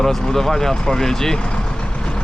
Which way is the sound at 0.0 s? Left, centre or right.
Centre.